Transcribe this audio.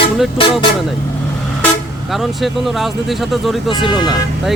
ফুলের টুকাও পড়ে নাই, কারণ সে কোনো রাজনীতির সাথে জড়িত ছিল না। তাই।